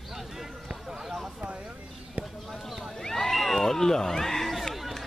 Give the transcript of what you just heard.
Olha.